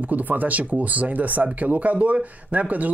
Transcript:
Do Fantasticursos ainda sabe que é locadora. Na época das